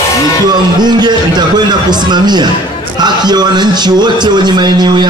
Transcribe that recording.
Nikiwa mbunge nitakwenda kusimamia haki ya wananchi wote wenye maeneo.